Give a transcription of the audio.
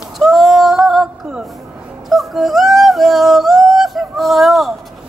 초크가 배우고 싶어요.